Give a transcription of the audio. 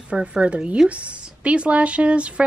for further use. These lashes